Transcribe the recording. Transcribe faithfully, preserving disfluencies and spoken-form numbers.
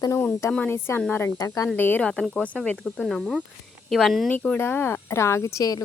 అతను ఉంటామనేసి అన్నారంట, కానీ లేరు. అతని కోసం వెతుకుతున్నాము. ఇవన్నీ కూడా రాగి చేలు.